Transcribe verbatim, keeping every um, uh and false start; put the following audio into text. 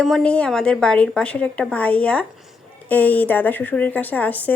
তেমনি আমাদের বাড়ির পাশের একটা ভাইয়া এই দাদা শ্বশুরের কাছে আসছে।